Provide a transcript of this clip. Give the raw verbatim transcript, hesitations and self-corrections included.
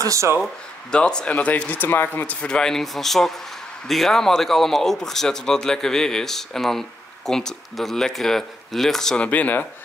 Zo dat, en dat heeft niet te maken met de verdwijning van Sok. Die ramen had ik allemaal opengezet omdat het lekker weer is. En dan komt de lekkere lucht zo naar binnen.